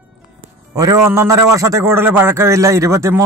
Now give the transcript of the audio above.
ഒരു 1.5 വർഷത്തിൽ കൂടുതൽ പഴക്കമില്ല. 23.